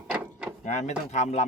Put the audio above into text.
งานไม่ต้องทำลำ